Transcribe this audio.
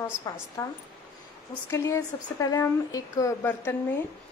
Sauce pasta. उसके लिए सबसे पहले हम एक बर्तन में